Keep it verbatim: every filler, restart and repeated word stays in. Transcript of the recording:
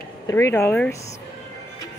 three dollars.